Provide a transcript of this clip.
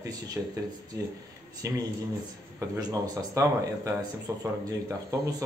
1037 единиц подвижного состава, это 749 автобусов.